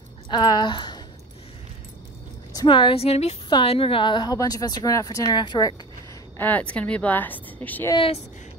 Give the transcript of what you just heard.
Tomorrow is gonna be fun. A whole bunch of us are going out for dinner after work. It's gonna be a blast. There she is.